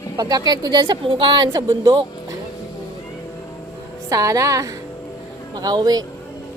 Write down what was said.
Pag-akyat ko dyan sa Pungkan, sa bundok. Sana makauwi.